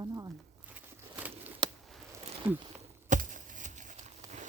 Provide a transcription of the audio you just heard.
เนาะ